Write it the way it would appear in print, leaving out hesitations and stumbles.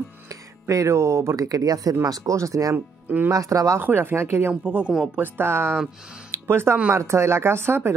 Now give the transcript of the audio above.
Pero porque quería hacer más cosas, tenía más trabajo y al final quería un poco como puesta en marcha de la casa, pero